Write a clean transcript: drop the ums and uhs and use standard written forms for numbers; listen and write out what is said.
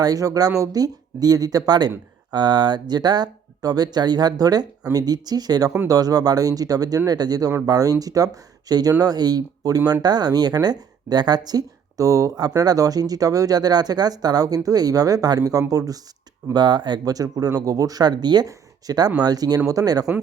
250 গ্রাম অবধি দিয়ে দিতে পারেন, যেটা টবের চারিধার ধরে আমি দিচ্ছি সেই রকম 10 বা 12 ইঞ্চি টবের জন্য। এটা যেহেতু আমার 12 ইঞ্চি টব, সেই জন্য এই পরিমাণটা আমি এখানে দেখাচ্ছি। তো আপনারা 10 ইঞ্চি টবেও যাদের আছে গাছ, তারাও কিন্তু এইভাবে ভার্মিকম্পোস্ট বা 1 বছর পুরনো গোবর সার দিয়ে সেটা মালচিংয়ের মতন এরকম।